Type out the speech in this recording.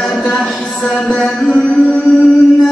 تحسبن.